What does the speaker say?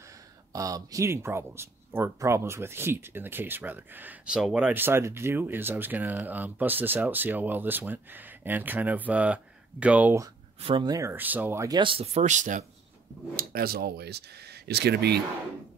heating problems, or problems with heat in the case, rather. So what I decided to do is I was going to bust this out, see how well this went, and kind of go from there. So I guess the first step, as always, is going to be